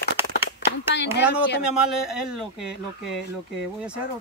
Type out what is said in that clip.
Un pan entero. Ojalá no lo tome a mal él lo que voy a hacer.